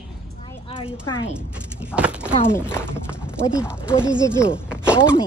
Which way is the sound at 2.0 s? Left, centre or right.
Centre.